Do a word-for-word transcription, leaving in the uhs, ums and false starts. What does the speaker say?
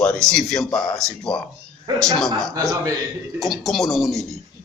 Soirée. S'il vient pas, c'est toi. Chimanga. Comme, comme on a nini?